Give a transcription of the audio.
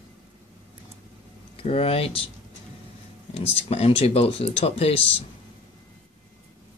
Great. And stick my M2 bolt through the top piece.